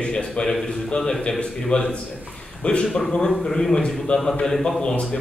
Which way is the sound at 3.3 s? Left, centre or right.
Centre.